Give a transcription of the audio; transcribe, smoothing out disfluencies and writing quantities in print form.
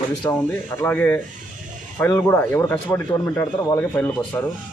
లభిస్తూ ఉంది. అట్లాగే ఫైనల్ కూడా ఎవరు కష్టపడి టోర్నమెంట్ ఆడతారో వాళ్ళకే ఫైనల్కి వస్తారు.